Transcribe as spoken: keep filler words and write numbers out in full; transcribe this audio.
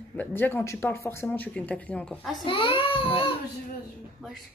Bah, déjà, quand tu parles, forcément, tu clignes, t'as cligné encore. Ah, c'est vrai. Ouais. Moi, je